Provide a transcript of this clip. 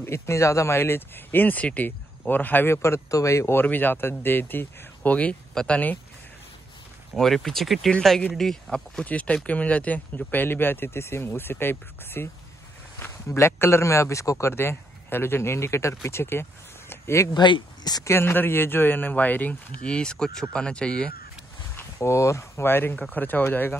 इतनी ज़्यादा mileage in city और हाईवे पर तो भाई और भी ज़्यादा देती होगी, पता नहीं। और ये पीछे की टिल्ट आएगी डी आपको कुछ इस टाइप के मिल जाते हैं, जो पहले भी आती थी सेम उसी टाइप सी। ब्लैक कलर में अब इसको कर दें हेलोजन इंडिकेटर पीछे के। एक भाई इसके अंदर ये जो है ना वायरिंग, ये इसको छुपाना चाहिए और वायरिंग का खर्चा हो जाएगा।